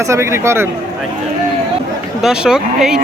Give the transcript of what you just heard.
বেচা বিক্রি করেন। দর্শক, এই।